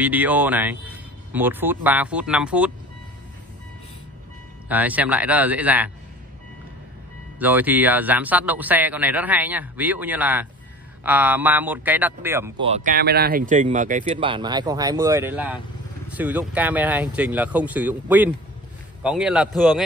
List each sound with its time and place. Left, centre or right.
0.0 s speech: centre
4.6 s speech: centre
7.3 s speech: centre